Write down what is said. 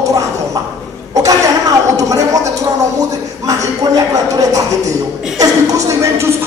Tũrathoma ũkagĩa na maũndũ marĩa mothe tũrona ũmũthĩ magĩkwo nĩ andũ aya tũreta gĩtĩo. It's because they went to school.